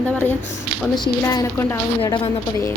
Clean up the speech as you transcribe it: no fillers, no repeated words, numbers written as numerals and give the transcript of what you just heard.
എന്താ പറയുക, ഒന്ന് ശീലമായതിനെ കൊണ്ടാവും ഇവിടെ വന്നപ്പോൾ വേഗം.